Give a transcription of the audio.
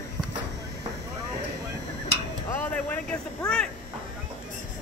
Oh, they went against the brick.